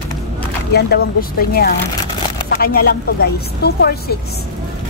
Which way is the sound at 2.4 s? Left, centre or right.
Left.